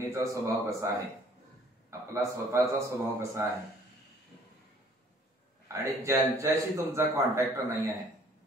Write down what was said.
स्वभाव कसा आहे, आपला स्वतःचा स्वभाव कसा आहे आणि ज्यांच्याशी तुमचा कॉन्टॅक्ट नाही आहे.